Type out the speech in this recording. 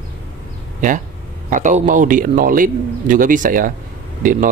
Ya. Atau mau di nolin juga bisa ya. Di